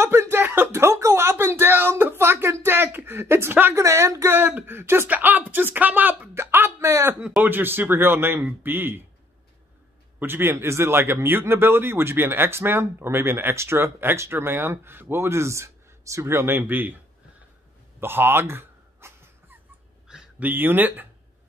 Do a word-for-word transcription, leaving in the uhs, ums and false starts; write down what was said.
Up and down. Don't go up and down the fucking deck. It's not gonna end good. Just up. Just come up. Up, man. What would your superhero name be? Would you be an, is it like a mutant ability? Would you be an X-Man? Or maybe an extra, extra man? What would his superhero name be? The Hog? The Unit?